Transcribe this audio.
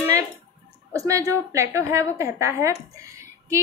उसमें जो प्लेटो है वो कहता है कि।